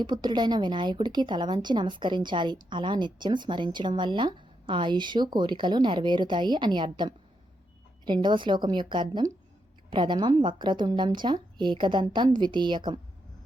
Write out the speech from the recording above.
పుత్రుడైన వినాయకుడికి తల వంచి నమస్కరించాలి. అలా నిత్యం స్మరించడం వల్ల ఆయుష్, కోరికలు నెరవేరుతాయి అని అర్థం. రెండవ శ్లోకం యొక్క అర్థం: ప్రథమం వక్రతుండం చ ఏకదంతం ద్వితీయకం.